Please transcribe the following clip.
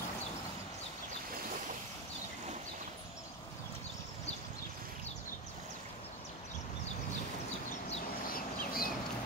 (no speech)